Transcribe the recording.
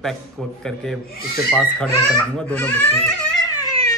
Pack करके उसके पास खड़े कर दूंगा दोनों बच्चों को।